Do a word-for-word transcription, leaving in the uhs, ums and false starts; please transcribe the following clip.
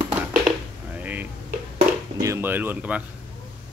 Đấy, như mới luôn các bác.